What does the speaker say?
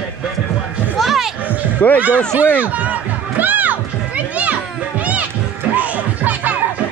What? Go ahead, go swing. Go! Right there!